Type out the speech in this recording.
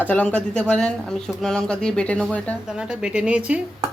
কাঁচা লঙ্কা দিতে পারেন, আমি শুকনো লঙ্কা দিয়ে বেটে নেবো। এটা দানাটা বেটে নিয়েছি।